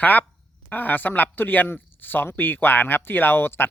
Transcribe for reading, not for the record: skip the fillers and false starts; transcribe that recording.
ครับ สำหรับทุเรียน 2 ปีกว่านะครับที่เราตัด